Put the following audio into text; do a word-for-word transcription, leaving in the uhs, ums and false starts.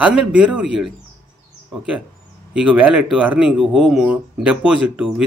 ಆದಮೇಲೆ ಬೇರೆಯವ್ರಿಗೆ ಹೇಳಿ. ಓಕೆ, ಈಗ wallet, earning, home, deposit.